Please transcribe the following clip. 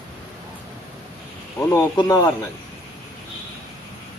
ഓ നോക്കുന്നാ പറഞ്ഞത്.